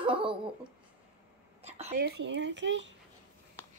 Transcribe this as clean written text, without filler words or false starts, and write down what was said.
Oh. Are you feeling okay?